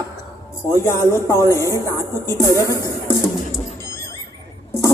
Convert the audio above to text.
ขอยาลดตอแหลให้หลานกูกินหน่อยได้ไหม